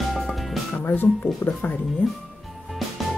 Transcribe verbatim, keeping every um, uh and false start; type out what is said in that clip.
Vou colocar mais um pouco da farinha.